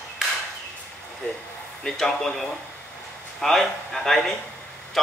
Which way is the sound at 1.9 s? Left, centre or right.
Centre.